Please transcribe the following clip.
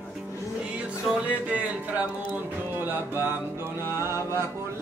Il sole del tramonto l'abbandonava con